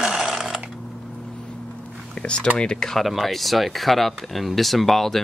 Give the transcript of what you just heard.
I still need to cut them up. All right, so I cut up and disemboweled